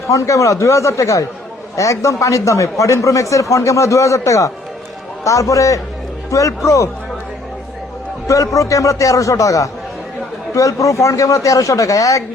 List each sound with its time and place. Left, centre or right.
0.1 s a man's voice: left
8.3 s a man's voice: left